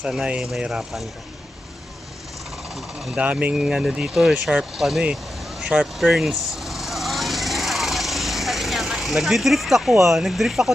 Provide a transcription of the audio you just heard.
Sanay, mahirapan ka. Ang daming ano dito, sharp ano eh, sharp turns. Oo, yun nga sabi niya. Sabi niya, Nagdi-drift ako ah. Nagdrift ako.